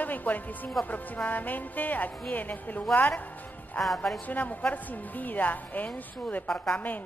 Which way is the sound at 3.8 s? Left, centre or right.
Centre.